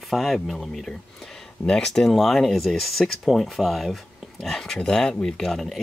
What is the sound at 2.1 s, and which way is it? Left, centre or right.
Speech, centre.